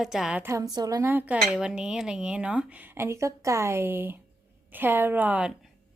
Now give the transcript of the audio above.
จ๋าทำโซลาน่าไก่วันนี้อะไรเงี้ยเนาะ อันนี้ก็ไก่ แครอท